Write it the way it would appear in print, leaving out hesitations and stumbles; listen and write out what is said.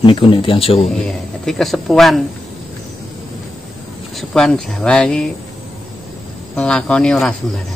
Niku nek tiyang Jawa. Iya, jadi kesepuhan Jawa iki nglakoni ora sembarangan.